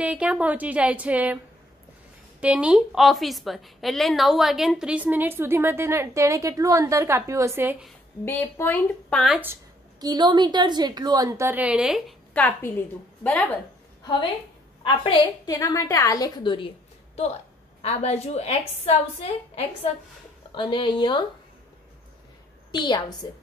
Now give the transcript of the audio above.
તે ક્યાં પહોંચી જાય છે? તેની ઓફિસ પર. એટલે 9 વાગ્યે 30 મિનિટ સુધીમાં તેણે કેટલું અંતર કાપ્યું હશે? 2.5 કિલોમીટર જેટલું અંતર એણે કાપી લીધું, બરાબર? હવે આપણે તેના માટે આલેખ દોરીએ તો આ બાજુ એક્સ આવશે, એક્સ, અને અહીંયા ટી આવશે.